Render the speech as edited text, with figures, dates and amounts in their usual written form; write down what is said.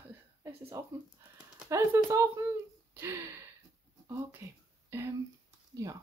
Es ist offen. Es ist offen. Okay. Ja.